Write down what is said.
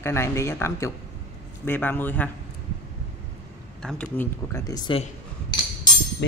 Cái này em để giá 80, B30 ha. 80.000 của KTC.